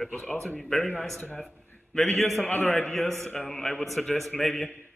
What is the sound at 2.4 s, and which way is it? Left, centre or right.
Speech, left.